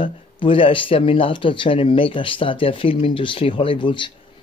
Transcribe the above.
Wurde als Terminator zu einem Megastar der Filmindustrie Hollywoods.